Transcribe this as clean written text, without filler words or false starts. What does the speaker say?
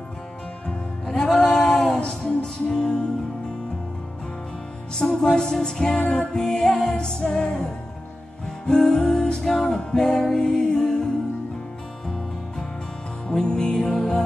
An everlasting tune. Some questions cannot be answered. Who's gonna bury who? We need a love.